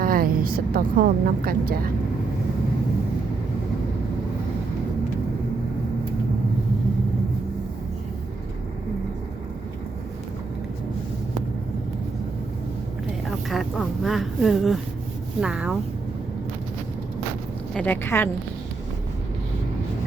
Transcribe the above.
สตอกโฮล์มนำกันจ้ะ ได้เอาขากล้องมา เออ หนาว ไอ้ได้คัน